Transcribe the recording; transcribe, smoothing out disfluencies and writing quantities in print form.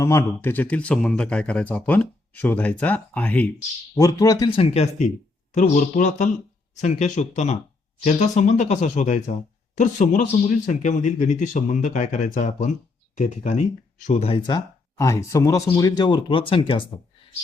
मांडून त्याच्यातील संबंध काय करायचा आपण शोधायचा आहे. वर्तुळातील संख्या असतील तर वर्तुळातील संख्या शोधताना त्यांचा संबंध कसा शोधायचा? तर समोरासमोरील संख्यामधील गणिती संबंध काय करायचा आपण त्या ठिकाणी शोधायचा आहे. समोरासमोरील ज्या वर्तुळात संख्या असतात.